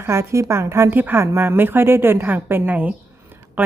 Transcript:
คะที่บางท่านที่ผ่านมาไม่ค่อยได้เดินทางไปไหน